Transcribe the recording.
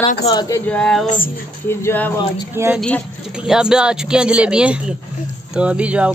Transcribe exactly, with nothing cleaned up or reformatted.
खाना खा के जो है वो फिर जो है वो आ चुकी हैं जी, अब आ चुकी हैं जलेबियाँ। तो अभी जो है।